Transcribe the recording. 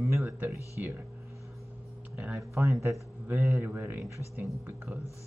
Military here, and I find that very, very interesting because